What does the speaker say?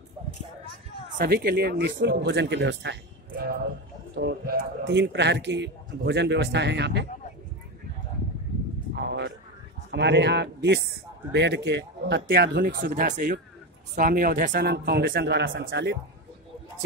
सभी के लिए निःशुल्क भोजन की व्यवस्था है। तो 3 प्रहर की भोजन व्यवस्था है यहाँ पे। और हमारे यहाँ 20 बेड के अत्याधुनिक सुविधा से युक्त स्वामी अवधेशानंद फाउंडेशन द्वारा संचालित।